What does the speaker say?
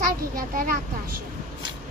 ঠিক আছে, রাত আসে।